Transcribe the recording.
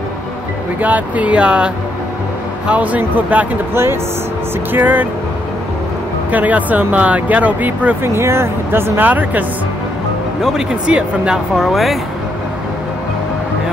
We got the housing put back into place, secured. Kind of got some ghetto bee proofing here. It doesn't matter because nobody can see it from that far away. And